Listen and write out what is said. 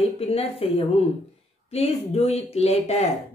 பின்னர் செய்யவும். Please do it later.